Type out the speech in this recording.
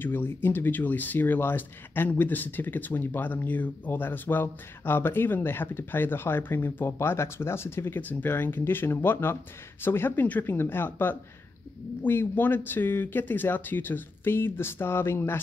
Individually serialized and with the certificates when you buy them new, all that as well. But even they're happy to pay the higher premium for buybacks without certificates in varying condition and whatnot. So we have been dripping them out, but we wanted to get these out to you to feed the starving masses.